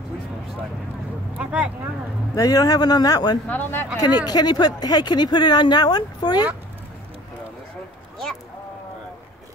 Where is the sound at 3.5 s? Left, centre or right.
Left.